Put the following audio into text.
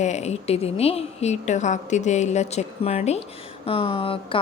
ಇಟ್ಟಿದ್ದೀನಿ. ಹೀಟ್ ಆಗ್ತಿದೆ ಇಲ್ಲ ಚೆಕ್ ಮಾಡಿ.